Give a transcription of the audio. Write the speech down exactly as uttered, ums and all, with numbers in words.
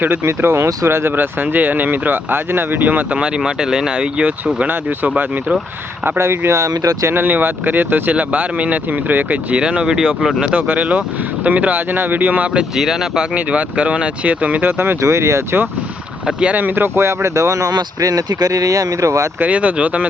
ખેડૂત મિત્રો, હું છું રાજપરા સંજય અને મિત્રો, આજના વિડીયોમાં તમારી માટે લઈને આવી ગયો છું ઘણા દિવસો બાદ. મિત્રો, આપણા વિડીયો મિત્રો ચેનલની વાત કરીએ તો છેલ્લા બાર મહિનાથી મિત્રો એક જીરાનો વિડીયો અપલોડ નહોતો કરેલો. તો મિત્રો, આજના વિડીયોમાં આપણે જીરાના પાકની જ વાત કરવાના છીએ. તો મિત્રો, તમે જોઈ રહ્યા છો અત્યારે મિત્રો કોઈ આપણે દવાનો આમાં સ્પ્રે નથી કરી રહ્યા. મિત્રો, વાત કરીએ તો જો તમે